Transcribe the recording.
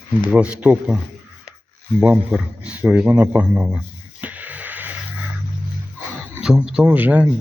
Два стопа, бампер, все, і вона погнала. Тобто вже.